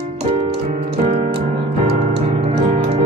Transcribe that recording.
(no speech)